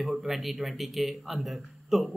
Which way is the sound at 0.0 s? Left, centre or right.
Centre.